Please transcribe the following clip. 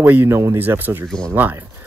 That way you know when these episodes are going live.